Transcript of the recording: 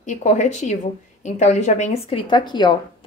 E corretivo. Então, ele já vem escrito aqui, ó.